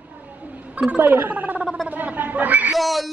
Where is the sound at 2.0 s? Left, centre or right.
Right.